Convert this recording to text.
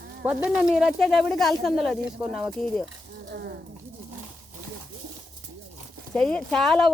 పొద్దున్న మీరు వచ్చేటప్పటికి అలసందలో తీసుకున్నాం ఒక వీడియో. చెయ్యి చాలా.